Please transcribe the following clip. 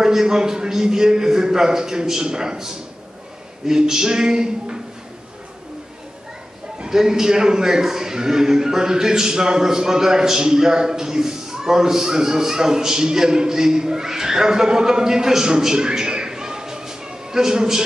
Niewątpliwie wypadkiem przy pracy. Czy ten kierunek polityczno-gospodarczy, jaki w Polsce został przyjęty, prawdopodobnie też był przewidziany. Też był